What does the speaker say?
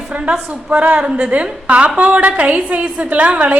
டிஃப்ரெண்ட்டாக சூப்பராக இருந்தது. பாப்பாவோட கை சைஸுக்கெல்லாம் வளையல்.